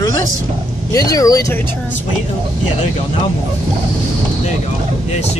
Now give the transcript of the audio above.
Through this? You do a really tight turn. Just wait. Yeah, there you go. Now move. There you go. Yeah, so